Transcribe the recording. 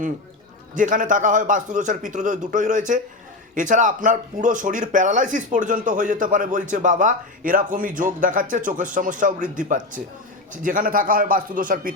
যেখানে থাকা হয় বাস্তুদোষের পিতৃদোষ দুটোই রয়েছে। এছাড়া আপনার পুরো শরীর প্যারালাইসিস পর্যন্ত হয়ে যেতে পারে বলছে বাবা, এরকমই যোগ দেখাচ্ছে, চোখের সমস্যাও বৃদ্ধি পাচ্ছে। যেখানে থাকা হয় বাস্তুদোষ আর।